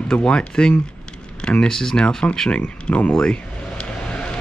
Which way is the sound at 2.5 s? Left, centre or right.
Left.